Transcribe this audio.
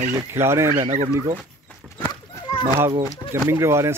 ये खिला रहे हैं बहना को अपनी को, महा को जंपिंग करवा रहे हैं।